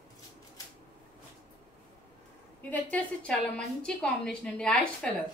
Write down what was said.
ఇది వచ్చేసి చాలా మంచి కాంబినేషన్ అండి, యాష్ కలర్.